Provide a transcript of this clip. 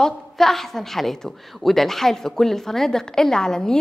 في أحسن حالاته، وده الحال في كل الفنادق اللي على النيل.